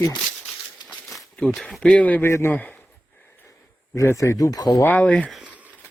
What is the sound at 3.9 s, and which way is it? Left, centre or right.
Speech, left.